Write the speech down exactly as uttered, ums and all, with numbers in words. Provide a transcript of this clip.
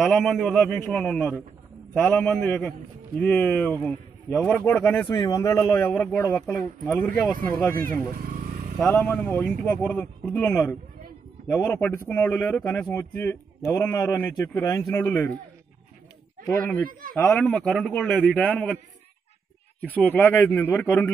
చాలామంది వృధా పెన్షన్లు ఉన్నారు. చాలామంది ఇది ఎవరికి కూడా కనీసం ఈ వందేళ్లలో ఎవరికి కూడా ఒక్కరు నలుగురికే వస్తున్నాయి వృధా పింఛన్లు. చాలామంది ఇంటికి ఒక వృద్ధ వృద్ధులు ఉన్నారు, ఎవరు పట్టించుకున్న వాళ్ళు లేరు, కనీసం వచ్చి ఎవరున్నారు అని చెప్పి రాయించిన వాళ్ళు లేరు. చూడండి, మీకు కావాలంటే మాకు కరెంటు కూడా లేదు. ఈ టైం మాకు సిక్స్ ఓ క్లాక్ అవుతుంది, ఇంతవరకు కరెంటు.